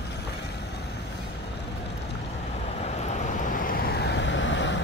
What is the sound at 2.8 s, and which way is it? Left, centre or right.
Vehicle, left.